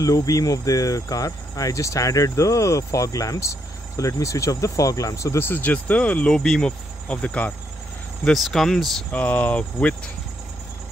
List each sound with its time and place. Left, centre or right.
0.0 s cricket: left
5.4 s speech: left
6.3 s speech: centre
7.1 s speech: left
8.2 s speech: centre
9.1 s speech: left